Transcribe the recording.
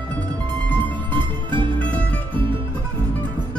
(no speech)